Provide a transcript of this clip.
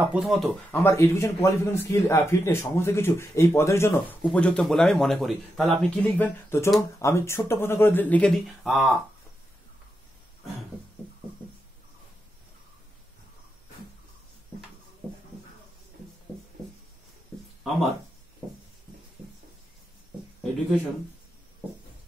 প্রথমত আমার education, qualification, skill, fitness সমস্ত কিছু এই পদের জন্য উপযুক্ত বলে আমি মনে করি। তাহলে আপনি কি লিখবেন? তো চলুন আমি ছোট্ট প্রশ্ন করে লিখে দিই। আমার এডুকেশন